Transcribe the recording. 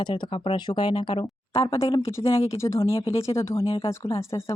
তাছাড়া তো কাপড় আর শুকায় না কারো। তারপর দেখলাম কিছুদিন আগে কিছু ধনিয়া ফেলেছে, তো ধনিয়ার গাছগুলো আস্তে আস্তে।